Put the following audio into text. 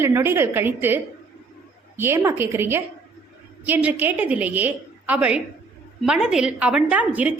நொடிகள் கழித்து, ஏமா கேக்குறீங்க என்று கேட்டதிலேயே அவள் மனதில் அவன்தான் இருக்க.